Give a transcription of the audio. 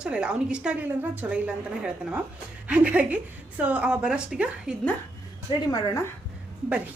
ಚಲೋ ಇಲ್ಲ. ಅವ್ನಿಗೆ ಇಷ್ಟ ಆಗಲಿಲ್ಲ ಅಂದ್ರೆ ಚಲೋ ಇಲ್ಲ ಅಂತಲೇ ಹೇಳ್ತಾನವ. ಹಾಗಾಗಿ ಸೊ ಅವ ಬರೋಷ್ಟಿಗೆ ಇದನ್ನ ರೆಡಿ ಮಾಡೋಣ ಬರ್ರಿ.